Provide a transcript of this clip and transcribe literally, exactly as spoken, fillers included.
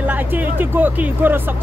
La ci ci go kii Goro Sock.